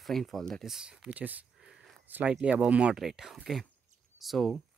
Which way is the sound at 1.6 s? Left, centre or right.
Centre.